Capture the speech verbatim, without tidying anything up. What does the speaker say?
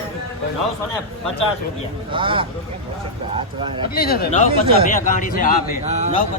નવસો ને પચાસ રૂપિયા. નવ પચાસ, બે ગાડી છે. હા, બે નવ.